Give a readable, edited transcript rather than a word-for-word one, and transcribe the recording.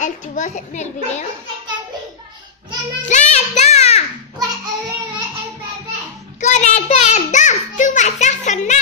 Tu voz en el video. ¡Salta! Con el dedo tú vas a sonar.